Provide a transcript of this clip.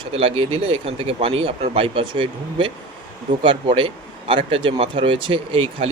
সাথে লাগিয়ে দিলে এখান থেকে পানি আপনার বাইপাস হয়ে ঢুকবে। ঢোকার পরে আরেকটা যে মাথা রয়েছে, এই খালি।